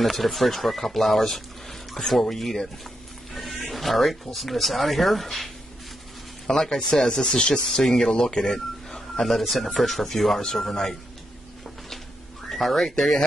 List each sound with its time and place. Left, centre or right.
0.0 s speech: centre
12.4 s speech: centre